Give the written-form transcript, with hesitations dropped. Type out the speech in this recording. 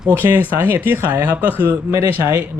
โอเค สาเหตุที่ขายครับก็คือไม่ได้ใช้